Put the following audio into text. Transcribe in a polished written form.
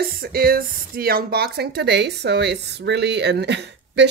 This is the unboxing today, so it's really an